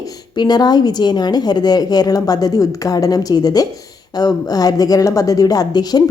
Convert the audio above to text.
പിണറായി വിജയനാണ് ഹരിത കേരളം പദ്ധതി ഉദ്ഘാടനം ചെയ്തത്. ഹരിത കേരളം പദ്ധതിയുടെ അധ്യക്ഷൻ.